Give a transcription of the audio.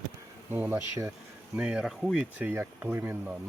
Ну, вона ще не рахується як племінна.